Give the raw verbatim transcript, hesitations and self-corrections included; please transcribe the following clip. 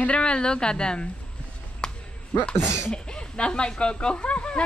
Look at them. That's my Coco.